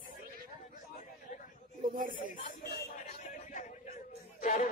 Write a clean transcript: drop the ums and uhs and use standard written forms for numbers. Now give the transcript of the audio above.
Versus.